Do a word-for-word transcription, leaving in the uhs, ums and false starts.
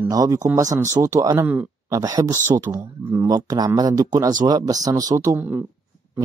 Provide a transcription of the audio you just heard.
إن هو بيكون مثلا صوته أنا ما بحبش صوته، ممكن عامة دي تكون أذواق، بس أنا صوته.